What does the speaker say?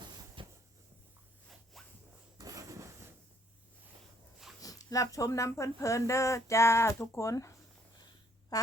รับชมนำเพลินๆเด้อจ้าทุกคน